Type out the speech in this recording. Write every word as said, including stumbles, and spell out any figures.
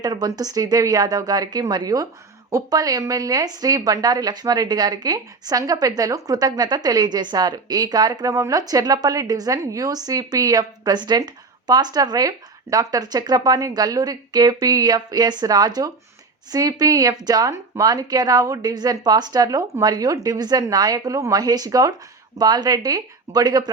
Bonthu Sridevi Yadav గారికి మరియు Uppal MLA Shri Bandari Lakshma Reddy గారికి సంఘ పెద్దలు కృతజ్ఞత తెలియజేశారు. ఈ కార్యక్రమంలో Cherlapally division U C P F president pastor Rev doctor Chakrapani Galluri, K P F S Raju, C P F John Manikyarao, division పాస్టర్లు మరియు డివిజన్ నాయకులు మహేష్ గౌడ్, బాలరెడ్డి, బొడిగ.